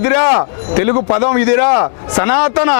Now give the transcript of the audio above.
ఇదిరా, తెలుగు పదం ఇదిరా, సనాతన.